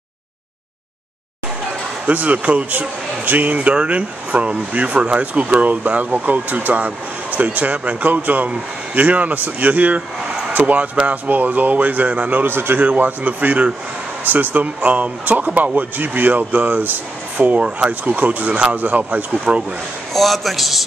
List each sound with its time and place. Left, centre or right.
2.0 s speech: right
12.8 s speech: right
19.5 s speech: centre
20.1 s a man's voice: centre